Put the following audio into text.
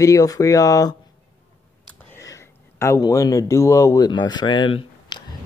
Video for y'all. I won a duo with my friend.